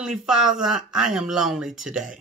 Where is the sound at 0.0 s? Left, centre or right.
Centre.